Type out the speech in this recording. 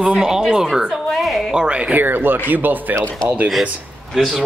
Them all over. Away. All right, here, look, you both failed. I'll do this. This is